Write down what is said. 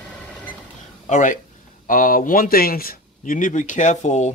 All right, one thing you need to be careful.